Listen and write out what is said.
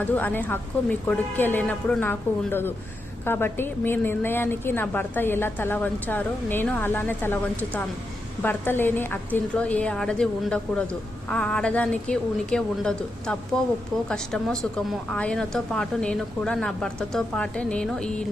అనే హక్కు మీ కొడుక్కే లేనప్పుడు నాకూ ఉండదు. కాబట్టి మీ నిర్ణయానికి నా భర్త ఎలా తల వంచారో నేనూ అలానే తల వంచుతాను. భర్త లేని అత్తింట్లో ఏ ఆడదీ ఉండకూడదు. ఆ ఆడదానికి ఉనికే ఉండదు. తప్పో ఒప్పో, కష్టమో సుఖమో ఆయనతో పాటు నేను కూడా నా భర్తతో పాటే నేను ఈ.